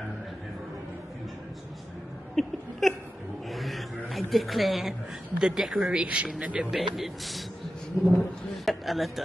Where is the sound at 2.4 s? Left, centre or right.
Centre.